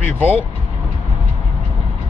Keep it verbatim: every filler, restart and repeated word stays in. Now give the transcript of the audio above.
Volt.